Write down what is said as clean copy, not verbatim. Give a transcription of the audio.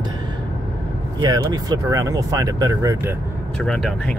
Yeah, let me flip around. I'm going to find a better road to run down. Hang